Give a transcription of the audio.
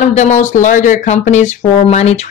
One of the most larger companies for money.